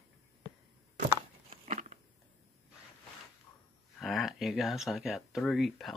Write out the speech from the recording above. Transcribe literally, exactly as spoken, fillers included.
Alright, you guys, I got three